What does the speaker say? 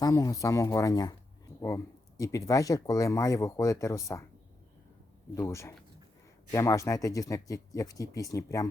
Самого-самого рання. О, і під вечір, коли має виходити роса. Дуже. Прямо аж, знаєте, дійсно, як в тій пісні, прям.